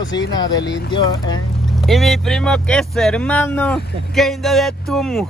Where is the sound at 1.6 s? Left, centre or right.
Centre.